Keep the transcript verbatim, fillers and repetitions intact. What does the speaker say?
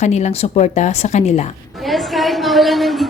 Kanilang suporta sa kanila. Yes, kahit maulan, nandito.